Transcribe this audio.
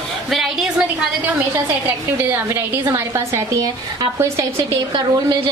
Varieties मैं दिखा देती हूँ, हमेशा से अट्रैक्टिव वैरायटीज हमारे पास रहती हैं। आपको इस टाइप से टेप का रोल मिल जाएगा।